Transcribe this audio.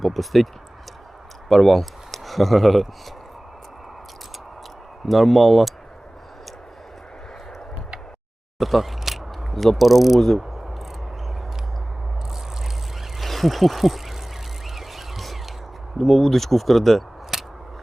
Попустить. Порвав. Нормально. Запаровозив. Фу-фу-фу. Думав, удочку вкраде.